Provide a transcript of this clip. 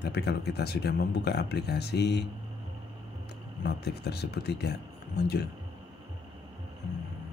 Tapi kalau kita sudah membuka aplikasi, notif tersebut tidak muncul.